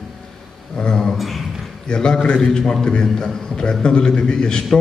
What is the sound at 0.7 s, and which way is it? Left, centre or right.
Speech, centre.